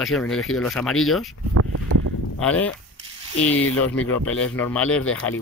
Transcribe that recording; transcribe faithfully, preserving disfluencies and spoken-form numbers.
Ocasión he elegido los amarillos, ¿vale? Y los micropellets normales de Halibut.